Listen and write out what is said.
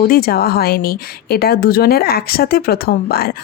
যাওয়া হয়নি, এটা দুজনের একসাথে প্রথমবার।